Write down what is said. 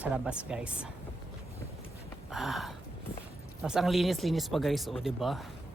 Sa labas, guys. Ah. Tapos ang linis-linis pa, guys, oh, 'di ba?